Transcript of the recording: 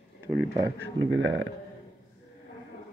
$30. Look at that.